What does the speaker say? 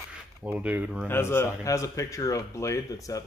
Little dude running Has a picture of Blade that's at